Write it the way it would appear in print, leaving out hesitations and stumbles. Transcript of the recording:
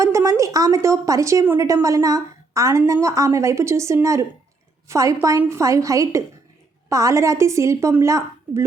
కొంతమంది ఆమెతో పరిచయం ఉండటం వలన ఆనందంగా ఆమె వైపు చూస్తున్నారు. 5.5 హైట్, పాలరాతి శిల్పంలా.